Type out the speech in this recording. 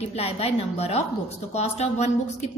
Multiply by number of books. तो cost of one books कितनी?